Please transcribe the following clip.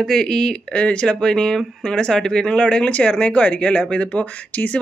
നിങ്ങൾക്ക് ഈ ചിലപ്പോൾ ഇനി നിങ്ങളുടെ സർട്ടിഫിക്കറ്റ് നിങ്ങൾ എവിടെയെങ്കിലും ചേർന്നേക്കുമായിരിക്കും അല്ലേ? അപ്പോൾ ഇതിപ്പോൾ TC.